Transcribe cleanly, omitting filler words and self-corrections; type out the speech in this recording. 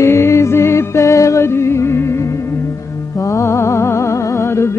Baisers perdus, pas de.